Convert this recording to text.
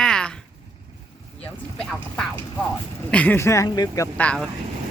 เดี๋ยวฉันไปเอากระเป๋าก่อน นางลืมกระเป๋า